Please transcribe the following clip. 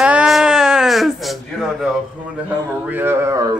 Yes! Because you don't know who in the hell Maria or